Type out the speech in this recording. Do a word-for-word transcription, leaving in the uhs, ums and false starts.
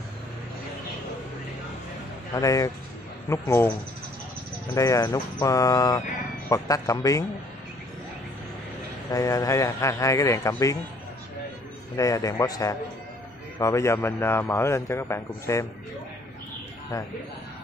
Ở đây nút nguồn, ở đây là nút uh, bật tắt cảm biến, đây là hai, hai, hai cái đèn cảm biến, ở đây là đèn báo sạc. Rồi bây giờ mình uh, mở lên cho các bạn cùng xem. À.